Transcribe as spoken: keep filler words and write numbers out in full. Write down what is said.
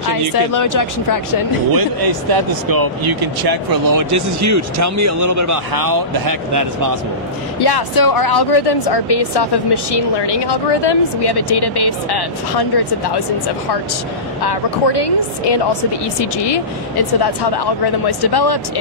I said low ejection fraction. With a stethoscope, you can check for low. This is huge. Tell me a little bit about how the heck that is possible. Yeah, so our algorithms are based off of machine learning algorithms. We have a database of hundreds of thousands of heart uh, recordings and also the E C G. And so that's how the algorithm was developed.